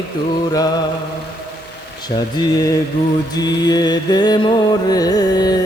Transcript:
তোরা সাজিয়ে গুজিয়ে দে মোরে।